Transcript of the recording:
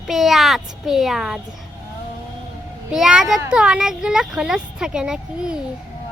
পেঁয়াজ, পেঁয়াজ, পেঁয়াজের তো অনেকগুলো খোলস থাকে নাকি?